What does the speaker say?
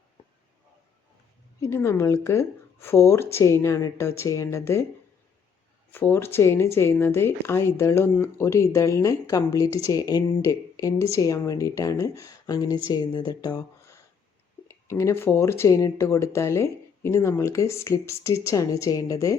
ഇനി നമ്മൾക്ക് 4 ചെയിനാണ് കേട്ടോ ചെയ്യേണ്ടത്. 4 ചെയിൻ ചെയ്യുന്നത് ആ ഇതളൊന്ന് ഒരു ഇതളിനെ കംപ്ലീറ്റ് എൻഡ് ചെയ്യാൻ വേണ്ടിയിട്ടാണ് അങ്ങനെ ചെയ്യുന്നത് കേട്ടോ. ഇങ്ങനെ 4 ചെയിൻ ഇട്ട് കൊടുത്താൽ ഇനി നമ്മൾക്ക് സ്ലിപ്പ് സ്റ്റിച്ചാണ് ചെയ്യേണ്ടത്.